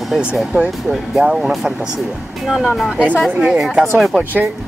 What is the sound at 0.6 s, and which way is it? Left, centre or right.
Speech, centre.